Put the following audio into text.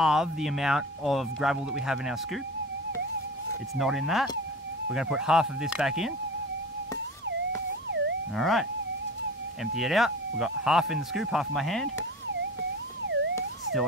Halve the amount of gravel that we have in our scoop. It's not in that. We're going to put half of this back in. All right, empty it out. We've got half in the scoop, half in my hand. Still